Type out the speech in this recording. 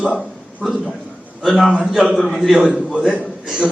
கொடுத்துட்டோம். அது நான் நெடுஞ்சாலைத்துறை மந்திரியாக இருக்கும்போது.